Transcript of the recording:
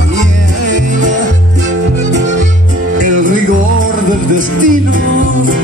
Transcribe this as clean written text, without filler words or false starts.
El rigor del destino.